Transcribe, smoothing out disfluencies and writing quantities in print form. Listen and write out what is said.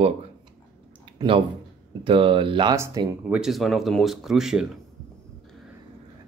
Work. Now, the last thing, which is one of the most crucial,